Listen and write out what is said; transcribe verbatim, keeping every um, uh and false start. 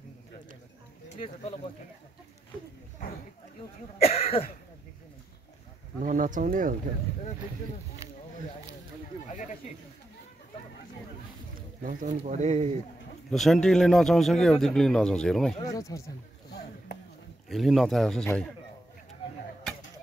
नचाउने हो क्या, नचाउनु परे। ल सेन्टीले नचाउँछ कि अब दिप्लीले नचाउँछ हेरौँ है। हेली नचाए जस्तो छ है।